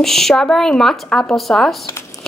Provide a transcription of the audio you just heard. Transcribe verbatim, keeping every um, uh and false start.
Strawberry Mott's applesauce.